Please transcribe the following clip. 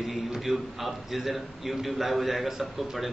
YouTube, आप जिस दिन यूट्यूब लाइव हो जाएगा सबको पड़े।